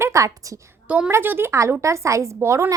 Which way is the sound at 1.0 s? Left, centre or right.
Right.